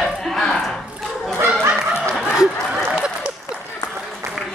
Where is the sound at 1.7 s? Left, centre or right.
Centre.